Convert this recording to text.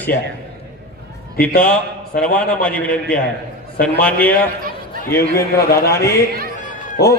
आहे. तिथं सर्वांना माझी विनंती आहे, सन्माननीय योगेंद्र दादानी हो.